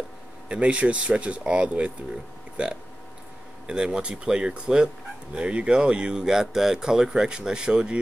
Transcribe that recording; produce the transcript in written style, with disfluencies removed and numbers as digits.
And make sure it stretches all the way through, like that. And then once you play your clip, there you go. You got that color correction I showed you.